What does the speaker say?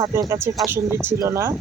হাতের কাছে কাসুন্দি ছিল না।